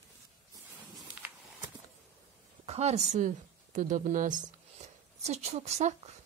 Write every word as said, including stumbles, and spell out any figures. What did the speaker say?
खर सह तो दोपनस ژٕ چھُکھ سخ۔